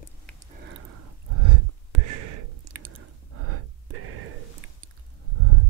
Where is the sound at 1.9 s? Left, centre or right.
Right.